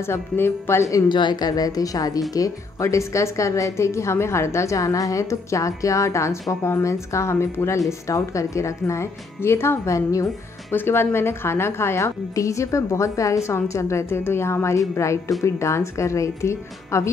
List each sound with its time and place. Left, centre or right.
0.0 s a woman's voice: left
1.0 s a woman's voice: left
10.7 s a woman's voice: left